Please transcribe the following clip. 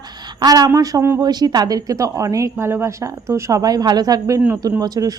আর আমার সমবয়সী তাদেরকে তো অনেক ভালোবাসা। তো সবাই ভালো থাকবেন, নতুন বছরের।